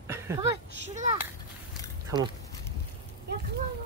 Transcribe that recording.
Baba şurada. Tamam. Yakala.